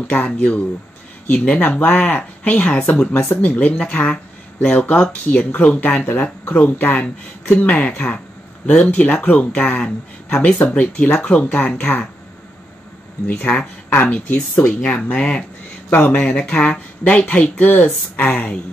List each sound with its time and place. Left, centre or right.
0.3 s speech: left
10.7 s speech: centre
13.3 s speech: left
15.1 s speech: centre